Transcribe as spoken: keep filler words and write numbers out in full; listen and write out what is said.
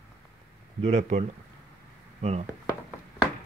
De la Pole. Voilà.